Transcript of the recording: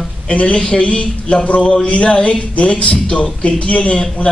En el eje Y, la probabilidad de éxito que tiene una